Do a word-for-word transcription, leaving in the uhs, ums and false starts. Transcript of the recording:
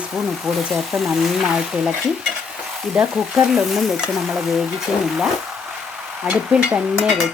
Spoon ഉപ്പുകൂടി ചേർത്ത് നന്നായിട്ട് ഇളക്കി. ഇത് കുക്കറിലൊന്നും വെച്ച് നമ്മൾ വേവിക്കുന്നില്ല, അടുപ്പിൽ തന്നെ വെച്ച്.